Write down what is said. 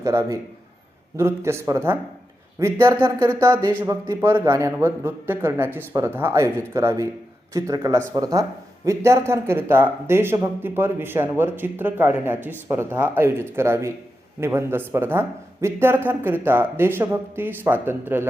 करावी. नृत्य स्पर्धा, विद्यार्थ्यांकरिता देशभक्तीपर गाण्यांवर नृत्य करण्याची स्पर्धा आयोजित करावी. चित्रकला स्पर्धा, विद्यार्थ्यांकरिता देशभक्तीपर विषयांवर चित्र काढण्याची स्पर्धा आयोजित करावी. निबंध स्पर्धा, विद्यार्थ्यांकरिता देशभक्ती, स्वातंत्र्य.